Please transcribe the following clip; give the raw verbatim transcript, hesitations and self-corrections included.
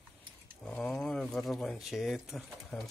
Oh, el perro Panchito.